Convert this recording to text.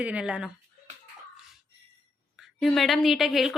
ಎಲ್ಲಾನು. ನೀವು ಮೇಡಮ್ ನೀಟಾಗಿ ಹೇಳ್ಕೊ.